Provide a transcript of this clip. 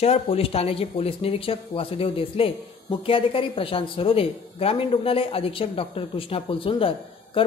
शहर पोलीस ठाण्याचे पोलीस निरीक्षक वासुदेव देसले, मुख्याधिकारी प्रशांत सरोदे, ग्रामीण रुग्णालय अधीक्षक डॉक्टर कृष्णा फुलसुंदर,